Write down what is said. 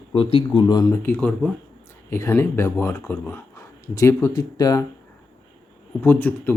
প্রতীকগুলো আমরা কি করব, এখানে ব্যবহার করব। যে প্রতীকটা উপযুক্ত।